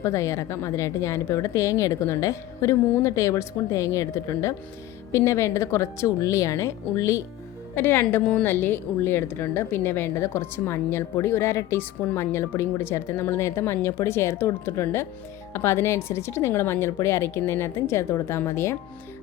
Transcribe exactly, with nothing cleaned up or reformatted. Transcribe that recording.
തയ്യാറാക്കാം. അതിനായിട്ട് ഞാനിപ്പോൾ ഇവിടെ തേങ്ങ എടുക്കുന്നുണ്ട്. ഒരു മൂന്ന് ടേബിൾ സ്പൂൺ തേങ്ങ എടുത്തിട്ടുണ്ട്. പിന്നെ വേണ്ടത് കുറച്ച് ഉള്ളിയാണ്. ഉള്ളി ഒരു രണ്ട് മൂന്നല്ലി ഉള്ളി എടുത്തിട്ടുണ്ട്. പിന്നെ വേണ്ടത് കുറച്ച് മഞ്ഞൾപ്പൊടി, ഒരു അര ടീസ്പൂൺ മഞ്ഞൾപ്പൊടിയും കൂടി ചേർത്ത്, നമ്മൾ നേരത്തെ മഞ്ഞൾപ്പൊടി ചേർത്ത് കൊടുത്തിട്ടുണ്ട്. അപ്പോൾ അതിനനുസരിച്ചിട്ട് നിങ്ങൾ മഞ്ഞൾപ്പൊടി അരയ്ക്കുന്നതിനകത്തും ചേർത്ത് കൊടുത്താൽ മതിയേ.